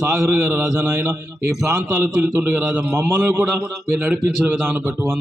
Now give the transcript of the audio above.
సాగర్ గారు రాజా నాయన ఈ ప్రాంతాలు తిరుగుతుండగా రాజా మమ్మల్ని కూడా మీరు నడిపించిన విధానం బట్టి.